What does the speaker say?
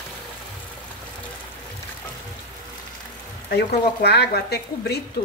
Aí eu coloco água até cobrir tudo.